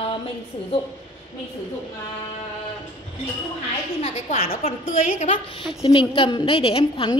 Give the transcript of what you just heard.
Mình thu hái khi mà cái quả nó còn tươi ấy các bác. Thì mình cầm đây để em khoắng.